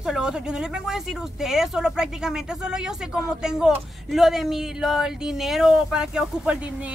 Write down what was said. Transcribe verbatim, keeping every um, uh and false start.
Lo otro. Yo no les vengo a decir a ustedes, solo prácticamente, solo yo sé cómo tengo lo de mi, lo, el dinero, para qué ocupo el dinero.